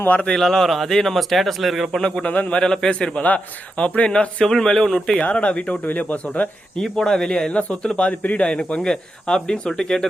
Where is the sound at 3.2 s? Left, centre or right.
Left; by 5.2 s centre.